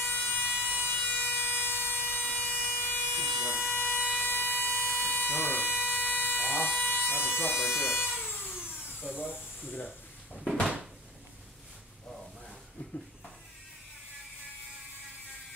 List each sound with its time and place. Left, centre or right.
0.0 s vehicle: left
6.3 s a sound: left
9.0 s speech: left
9.8 s drawer open or close: centre